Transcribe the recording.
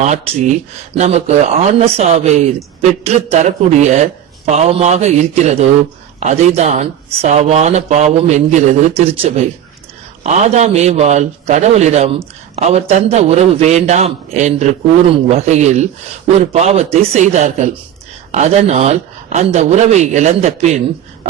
மாற்றி நமக்கு ஆன்மசாவை பெற்று தரக்கூடிய பாவமாக இருக்கிறதோ அதைதான் சாவான பாவம் என்கிறது திருச்சபை. ஆதாம் ஏவாள் கடவுளிடம் அவர் தந்த உறவு வேண்டாம் என்று கூறும் வகையில் ஒரு பாவத்தை செய்தார்கள். அதனால் அந்த உறவை இழந்த பின்.